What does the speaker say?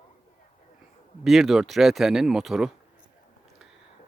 1.4 RT'nin motoru.